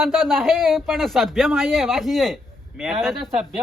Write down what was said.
તો નહીં, પણ સભ્યમાં આવીએ એવા છીએ. મેટર તો સભ્ય.